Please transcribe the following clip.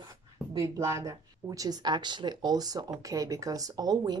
the bladder, which is actually also okay, because all